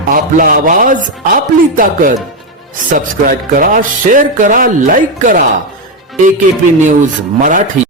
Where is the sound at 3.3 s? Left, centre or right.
Right.